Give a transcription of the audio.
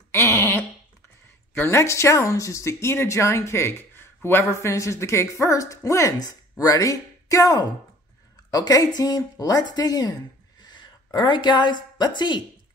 Your next challenge is to eat a giant cake. Whoever finishes the cake first wins. Ready? Go! Okay, team, let's dig in. Alright, guys, let's eat.